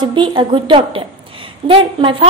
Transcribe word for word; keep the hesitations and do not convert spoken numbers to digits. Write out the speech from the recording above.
To be a good doctor. Then my father.